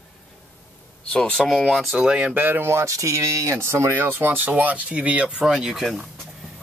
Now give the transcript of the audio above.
So if someone wants to lay in bed and watch TV and somebody else wants to watch TV up front, you can